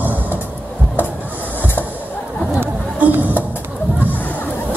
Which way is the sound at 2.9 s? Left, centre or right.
Right.